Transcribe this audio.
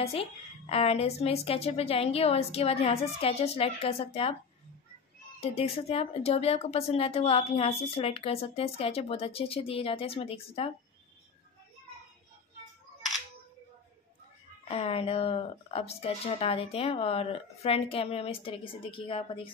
ऐसे। एंड इसमें स्केचर पर जाएंगे और इसके बाद यहाँ से स्केचर सेलेक्ट कर सकते हैं आप। तो देख सकते हैं आप, जो भी आपको पसंद आता है वो आप यहाँ से सेलेक्ट कर सकते हैं। स्केचर बहुत अच्छे अच्छे दिए जाते हैं इसमें, देख सकते हैं आप। एंड अब स्केच हटा देते हैं और फ्रंट कैमरे में इस तरीके से दिखेगा आपको, देख।